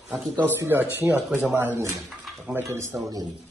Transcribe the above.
Aqui estão os filhotinhos, a coisa mais linda. Olha como é que eles estão lindos.